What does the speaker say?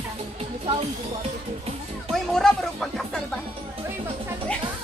Uy, mura mo pagkasal ba? Uy, magsal.